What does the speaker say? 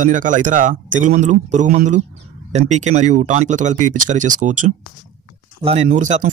అన్ని రకాల ఇతర తెగులు మందులు, పురుగు మందులు, NPK మరియు టానిక్లతో కలిపి పిచికారీ చేసుకోవచ్చు. అలానే 100%